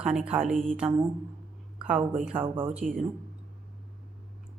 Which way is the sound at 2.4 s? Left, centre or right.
Right.